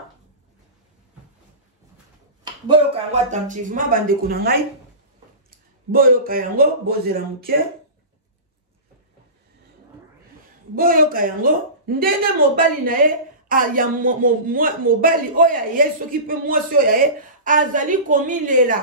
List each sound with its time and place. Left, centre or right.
2.4 s speech: centre
5.9 s speech: right
10.8 s speech: right